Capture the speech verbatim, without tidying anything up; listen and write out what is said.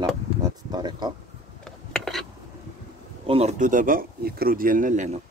بهذه الطريقة، ونردو دابا ال clou ديالنا لهنا.